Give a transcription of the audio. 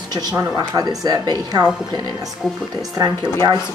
Članova HDZ-a BiH okupljene na skupu te stranke u Jajcu.